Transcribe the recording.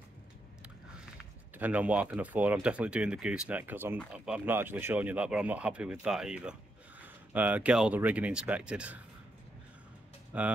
Depending on what I can afford. I'm definitely doing the gooseneck because I'm not actually showing you that, but I'm not happy with that either. Get all the rigging inspected.